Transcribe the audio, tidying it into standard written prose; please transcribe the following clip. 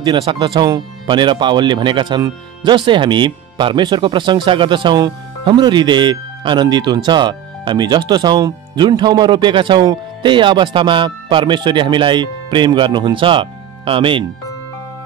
दिन सक्दछौँ भनेर पावलले भनेका छन्। जसै हामी परमेश्वरको प्रशंसा गर्दछौँ, हाम्रो हृदय आनन्दित हुन्छ। हामी जस्तो छौँ, जुन ठाउँमा रोपेका छौँ, त्यही अवस्थामा परमेश्वरले हामीलाई प्रेम गर्नुहुन्छ। आमेन।